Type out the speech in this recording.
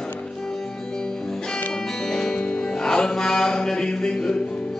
Adem maar met ien Winkel.